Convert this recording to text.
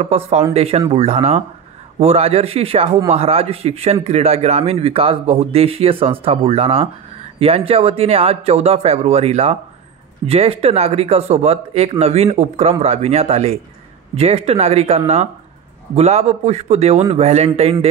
Purpose foundation Buldhana व राजर्षी शाहू महाराज शिक्षण क्रीडा ग्रामीण विकास बहुउद्देशीय संस्था बुलढाणा यांच्या वतीने आज 14 फेब्रुवारीला ज्येष्ठ नागरिकांसोबत एक नवीन उपक्रम राबविण्यात आले. ज्येष्ठ नागरिकांना गुलाबपुष्प देऊन व्हॅलेंटाईन डे.